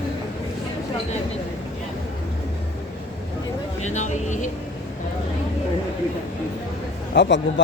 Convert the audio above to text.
Yan ako iihi. Oh, pagbaba.